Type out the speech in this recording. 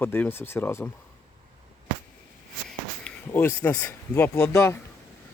Подивимося всі разом. Ось у нас два плода.